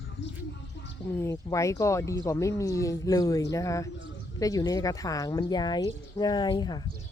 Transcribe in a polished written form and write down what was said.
มีไว้ก็ดีกว่าไม่มีเลยนะคะ ได้อยู่ในกระถางมันย้ายง่ายค่ะ